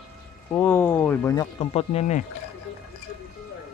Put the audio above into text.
Oh, banyak tempatnya nih.